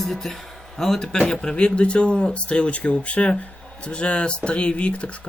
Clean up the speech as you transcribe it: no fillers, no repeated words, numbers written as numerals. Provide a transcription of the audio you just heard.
Але тепер я привик до цього, стрілочки взагалі, це вже старий вік, так сказати.